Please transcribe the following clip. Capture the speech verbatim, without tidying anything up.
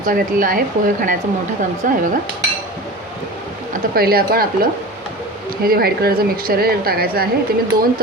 घेतलेला आहे पोहे खाण्याचा मोठा चमचा आहे बघा. आता पहिले आपण आपलं हे जे व्हाईट कलरचं मिक्सचर आहे टाकायचं आहे. ते मी दोन.